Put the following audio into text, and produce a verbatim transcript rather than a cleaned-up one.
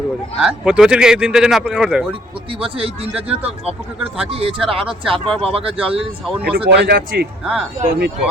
হ্যাঁ। প্রতি বছর কি এই দিনটার জন্য অপেক্ষা করতে হয়? ওই প্রতি বছর এই দিনটার জন্য তো অপেক্ষা করে থাকি। এছাড়া আরো চারবার বাবাকে জল ঢালি শ্রাবণ মাসে পরে যাচ্ছি। হ্যাঁ। দশ মিনিট পর।